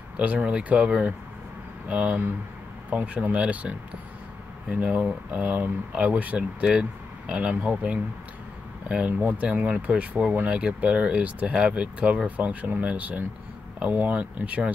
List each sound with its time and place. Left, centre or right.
0.2 s speech: right